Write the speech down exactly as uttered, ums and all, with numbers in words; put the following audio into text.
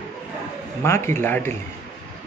माँ की लाडली।